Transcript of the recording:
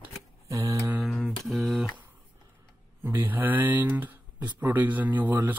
And behind this product is a new wireless.